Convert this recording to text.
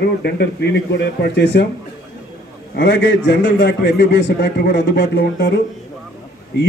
Dental clinic కూడా ఏర్పాటు చేశాం. అలాగే general doctor, MBBS doctor కూడా అందుబాటులో ఉంటారు.